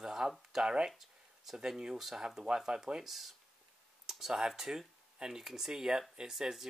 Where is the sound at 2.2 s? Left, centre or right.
Centre.